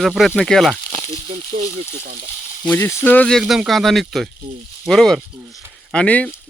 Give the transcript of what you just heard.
प्रयत्न केला. एकदम सहज निघतो कांदा. म्हणजे सहज एकदम कांदा निघतोय. हो. बरोबर. हो. आणि